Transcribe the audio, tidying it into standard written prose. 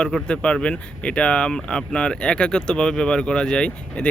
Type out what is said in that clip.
করতে পারবেন। এটা আপনার একাকিত্বভাবে ব্যবহার করা যায়।